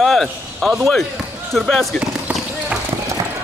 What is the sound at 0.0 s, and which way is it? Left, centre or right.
Speech, centre.